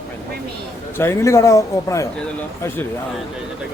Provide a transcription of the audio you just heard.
ചൈനയിൽ കട ഓപ്പണായോ? അത് ശരി. ആ.